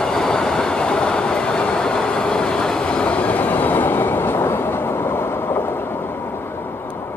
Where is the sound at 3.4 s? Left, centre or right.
Left.